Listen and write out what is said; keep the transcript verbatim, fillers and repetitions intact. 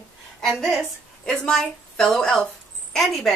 And this is my fellow elf, Andy Betty.